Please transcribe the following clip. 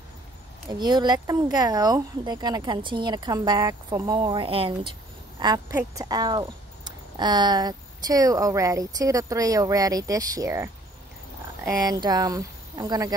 If you let them go, they're gonna continue to come back for more. And I've picked out two already, 2 to 3 already this year. And I'm gonna go.